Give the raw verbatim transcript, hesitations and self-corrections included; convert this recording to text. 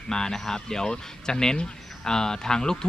มานะครับ เดี๋ยวจะเน้นเอ่อทางลูกทุ่ง